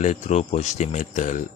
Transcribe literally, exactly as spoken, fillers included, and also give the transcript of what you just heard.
Electropositive metal.